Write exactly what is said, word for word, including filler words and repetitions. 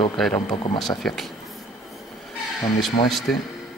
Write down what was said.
Caerá un poco más hacia aquí. Lo mismo este.